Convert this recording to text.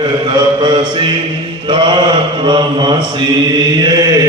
તપસી Tatvamasi.